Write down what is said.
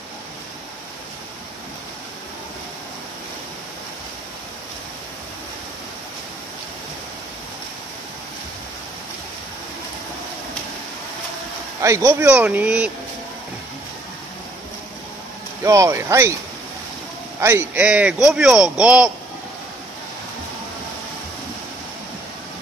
はい、5秒2。よーい、はい。はい、5秒5。